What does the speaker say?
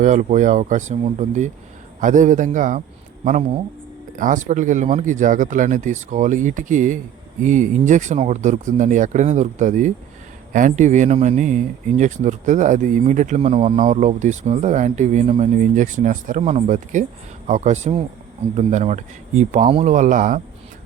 అవయవాలు పోయే అవకాశం ఉంటుంది. అదేవిధంగా మనము హాస్పిటల్కి వెళ్ళి మనకి ఈ జాగ్రత్తలు అనేవి తీసుకోవాలి. వీటికి ఈ ఇంజెక్షన్ ఒకటి దొరుకుతుందండి, ఎక్కడైనా దొరుకుతుంది. యాంటీ వీనం అని ఇంజెక్షన్ దొరుకుతుంది. అది ఇమీడియట్లీ మనం 1 అవర్ లోపు తీసుకుని వెళ్తే యాంటీ వీనం అని ఇంజెక్షన్ వేస్తారు, మనం బతికే అవకాశం ఉంటుంది అనమాట. ఈ పాముల వల్ల.